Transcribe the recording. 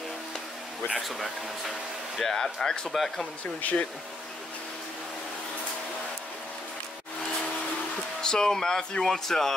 With axle back coming soon. Yeah, axle back coming soon shit. So Matthew wants to